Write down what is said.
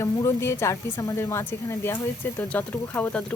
মুড়ো দিয়ে 4 পিস আমাদের মাছ এখানে দেওয়া হয়েছে। তো যতটুকু খাবো ততটুকু।